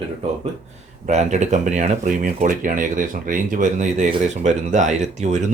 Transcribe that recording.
ഒരു top branded കമ്പനിയാണ്, premium ക്വാളിറ്റിയാണ്. ഏകദേശം റേഞ്ച് വരുന്നത് ഇത് ഏകദേശം വരുന്നത് 1100.